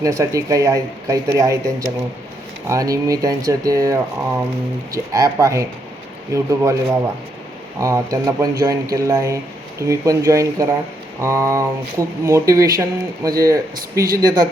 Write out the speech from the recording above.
शिकण्यासाठी काही आहे, काहीतरी आहे त्यांच्याकडून. आणि मी त्यांचं ते जे ॲप आहे यूट्यूबवाले बाबा, त्यांना पण जॉईन केलेलं आहे. तुम्ही पण जॉईन करा. खूप मोटिवेशन म्हणजे स्पीच देतात.